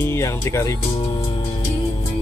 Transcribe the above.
Yang 3000.